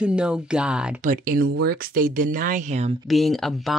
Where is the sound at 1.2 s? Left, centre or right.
Right.